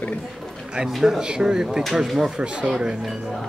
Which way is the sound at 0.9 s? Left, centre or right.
Centre.